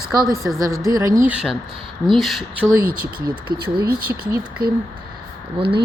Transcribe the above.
Розпускалися завжди раніше, ніж чоловічі квітки. Чоловічі квітки, вони